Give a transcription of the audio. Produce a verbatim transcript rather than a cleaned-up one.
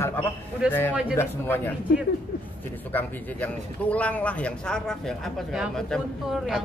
Apa? Udah semua jenis udah semuanya. Tukang pijit. Jenis tukang pijit yang tulang lah, yang saraf, yang apa segala Yang macam. Akupuntur, yang